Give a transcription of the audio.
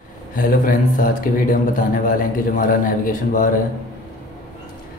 Hello friends, आज के video में बताने वाले हैं कि जो हमारा नेविगेशन बार है।